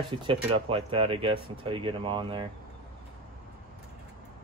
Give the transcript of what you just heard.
Actually tip it up like that, I guess, until you get them on there.